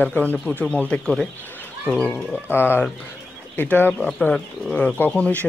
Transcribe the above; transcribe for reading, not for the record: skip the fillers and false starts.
যার কারণে প্রচুর মলত্যাগ করে। তো আর এটা আপনার কখনোই।